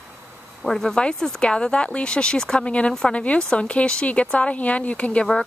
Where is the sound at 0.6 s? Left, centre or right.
Centre.